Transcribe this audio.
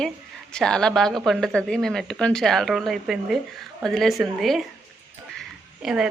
చాలా బాగా పండుతుంది. మేము పెట్టుకొని చాలా రోజులు అయిపోయింది, వదిలేసింది. ఇదైతే.